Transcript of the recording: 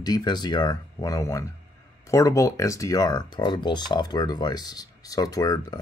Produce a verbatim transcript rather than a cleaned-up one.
Deep S D R one oh one. Portable S D R, portable software device, software.